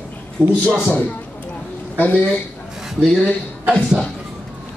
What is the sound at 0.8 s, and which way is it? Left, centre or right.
Speech, left.